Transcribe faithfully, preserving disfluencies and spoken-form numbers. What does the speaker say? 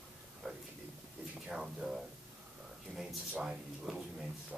But if you, if you count uh, uh, humane societies, little humane societies,